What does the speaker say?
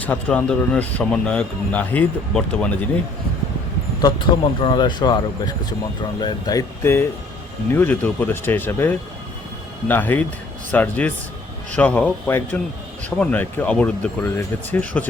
ছাত্র আন্দোলনের সমন্বয়ক নাহিদ, বর্তমানে যিনি তথ্য মন্ত্রণালয় সহ আরও বেশ কিছু মন্ত্রণালয়ের দায়িত্বে নিয়োজিত উপদেষ্টা হিসেবে নাহিদ, সার্জিস সহ কয়েকজন সমন্বয়ককে অবরুদ্ধ করে রেখেছে।